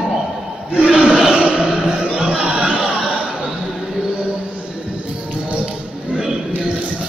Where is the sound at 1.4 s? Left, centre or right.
Right.